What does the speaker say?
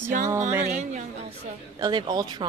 So many. Young Anna and young Elsa. Oh, they have Ultron.